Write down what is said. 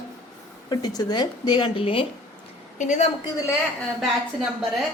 ഒട്ടിച്ചത്. ഇതേ കണ്ടില്ലേ. ഇനി നമുക്കിതിലെ ബാച്ച് നമ്പർ.